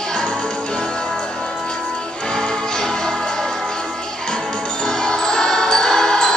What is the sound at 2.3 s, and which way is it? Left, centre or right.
Music, left.